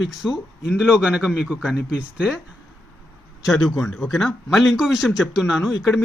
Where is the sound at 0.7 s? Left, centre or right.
Centre.